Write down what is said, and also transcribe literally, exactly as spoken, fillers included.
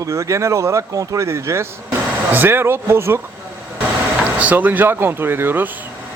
Genel olarak kontrol edeceğiz. Z rot bozuk. Salıncağı kontrol ediyoruz.